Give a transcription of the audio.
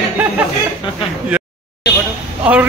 और।